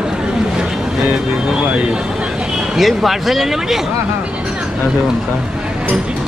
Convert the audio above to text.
ये देखो भाई, ये पार्सल है ना बेटे? हाँ हाँ, ऐसे बनता है।